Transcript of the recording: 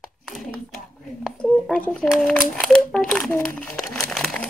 Two adjectives, two adjectives.